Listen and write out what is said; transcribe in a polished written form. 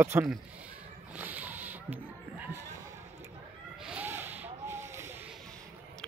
छन्।